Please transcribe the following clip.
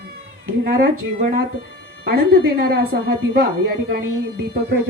घेणारा, जीवनात आनंद देणारा असा हा दिवा या ठिकाणी दीपप्रज्वलन.